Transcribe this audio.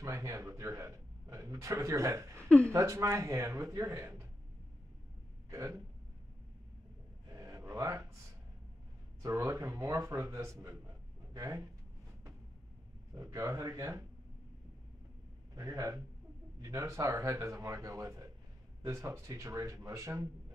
My hand with your head. With your head. Touch my hand with your hand. Good. And relax. So we're looking more for this movement, okay? So go ahead again. Turn your head. You notice how her head doesn't want to go with it. This helps teach a range of motion.